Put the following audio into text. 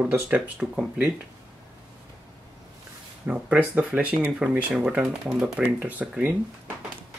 The steps to complete. Now press the flashing information button on the printer screen.